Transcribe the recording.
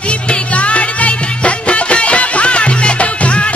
बिगाड़ दई, धंधा गया भाड़ में, दुकान।